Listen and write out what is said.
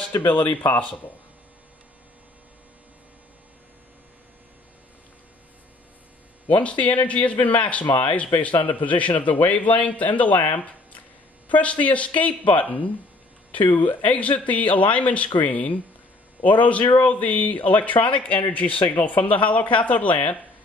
Stability possible. Once the energy has been maximized based on the position of the wavelength and the lamp, press the escape button to exit the alignment screen, auto-zero the electronic energy signal from the hollow cathode lamp,